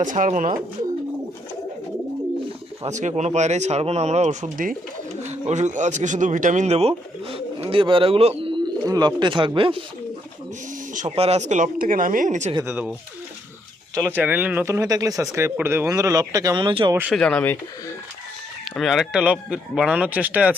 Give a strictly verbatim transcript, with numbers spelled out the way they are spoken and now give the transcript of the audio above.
ছাড়বো না আজকে, কোনো পায়রাই ছাড়বো না আমরা। ওষুধ দিই, ওষুধ আজকে শুধু ভিটামিন দেবো, দিয়ে পায়রাগুলো লফটে থাকবে। সব পায়রা আজকে লফট থেকে নামিয়ে নিচে খেতে দেবো। চলো, চ্যানেলে নতুন হয়ে থাকলে সাবস্ক্রাইব করে দেবো। বন্ধুরা, লফটটা কেমন হয়েছে অবশ্যই জানাবে। আমি আরেকটা লফট বানানোর চেষ্টায় আছি।